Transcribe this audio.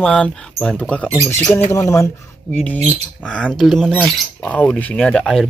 Bantu kakak membersihkan ya teman-teman. Widih, mantul teman-teman. Wow, di sini ada air.